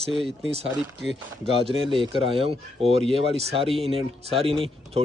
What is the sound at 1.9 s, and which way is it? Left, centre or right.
Speech, centre.